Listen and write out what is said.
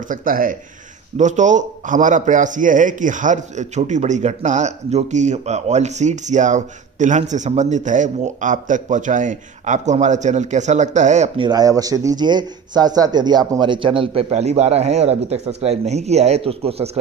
सकता है। दोस्तों, हमारा प्रयास ये है कि हर छोटी बड़ी घटना जो कि ऑयल सीड्स या तिलहन से संबंधित है वो आप तक पहुंचाएं। आपको हमारा चैनल कैसा लगता है अपनी राय अवश्य दीजिए। साथ साथ यदि आप हमारे चैनल पर पहली बार आए हैं और अभी तक सब्सक्राइब नहीं किया है तो उसको सब्सक्राइब।